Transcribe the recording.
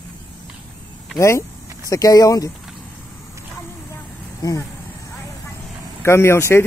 Vem. Você quer ir aonde? Caminhão cheio de